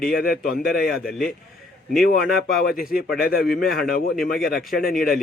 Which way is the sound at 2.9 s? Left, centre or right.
Left.